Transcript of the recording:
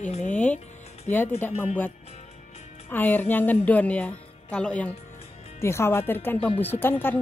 Ini dia tidak membuat airnya ngendon ya. Kalau yang dikhawatirkan pembusukan kan